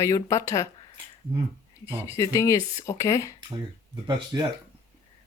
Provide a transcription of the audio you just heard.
I use butter. Oh, You think it's okay? I think it's the best yet.